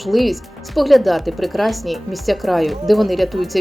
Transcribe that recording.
Можливість споглядати прекрасні місця краю, де вони рятуються.